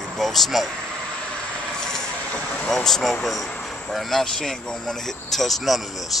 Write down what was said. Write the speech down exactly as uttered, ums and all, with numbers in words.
We both smoke. Both smoke herb. Right now, she ain't gonna wanna hit touch none of this.